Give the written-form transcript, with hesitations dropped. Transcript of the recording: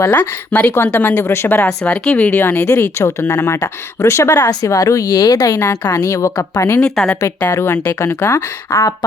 వల్ల మరి కొంతమంది వృషభ రాశి వారికి వీడియో అనేది రీచ్ అవుతుందన్నమాట. వృషభ రాశి వారు ఏదైనా కానీ ఒక పనిని తలపెట్టారు అంటే కనుక ఆ